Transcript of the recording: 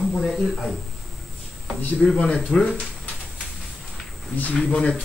3분의 1i, 21번에 둘, 22번에.